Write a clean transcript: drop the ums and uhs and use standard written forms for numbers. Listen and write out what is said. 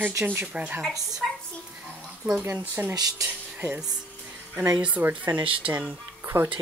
Her gingerbread house. Logan finished his, and I use the word finished in quotation.